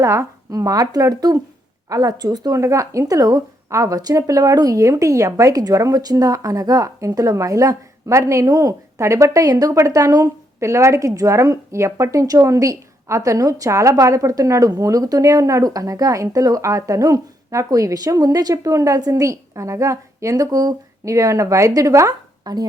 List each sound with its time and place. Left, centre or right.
0.0 s speech: right
2.6 s speech: right
22.5 s a woman's voice: right